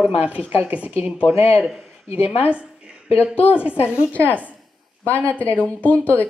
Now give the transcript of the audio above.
Reforma fiscal que se quiere imponer y demás, pero todas esas luchas van a tener un punto de